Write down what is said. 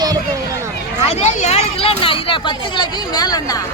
அதே 7 கிலோ 10 கிலோக்கு மேலண்ணா.